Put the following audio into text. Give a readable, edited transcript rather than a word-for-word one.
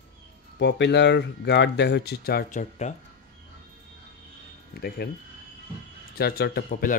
Propeller guard দেওয়া হচ্ছে চার চারটা, দেখেন চার চারটা প্রপেলার।